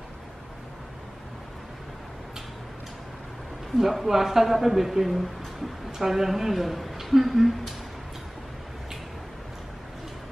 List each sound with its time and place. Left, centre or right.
3.7 s speech: centre